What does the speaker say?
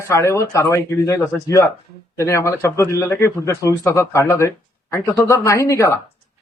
शाळेवर कारवाई केली जाईल असं GR त्यांनी आम्हाला शब्द दिलेला आहे की पुढच्या 24 तासात काढला जाईल आणि तसं जर नाही निघाला.